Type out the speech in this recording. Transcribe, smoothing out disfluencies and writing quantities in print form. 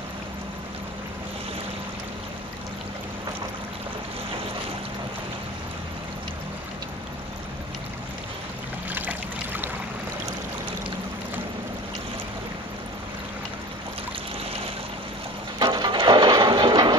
(no speech)